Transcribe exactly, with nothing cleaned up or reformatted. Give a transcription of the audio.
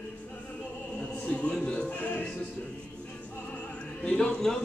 That's Sieglinde, her sister. They don't know.